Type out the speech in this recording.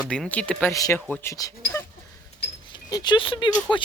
Годинки тепер ще хочуть. Нічого собі ви хочете.